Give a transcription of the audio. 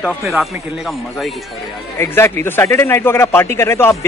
Turf में रात में खेलने का मजा ही कुछ और है यार। एग्जैक्टली। तो सैटरडे नाइट को अगर आप पार्टी कर रहे हैं तो आप।